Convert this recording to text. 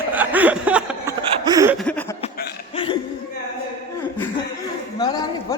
મારા.